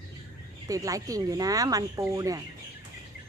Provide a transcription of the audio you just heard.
ติดหลายกิ่งอยู่นะ มันปูเนี่ย